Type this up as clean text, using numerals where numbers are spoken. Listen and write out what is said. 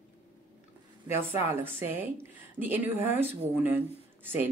Welzalig zij die in uw huis wonen, zij.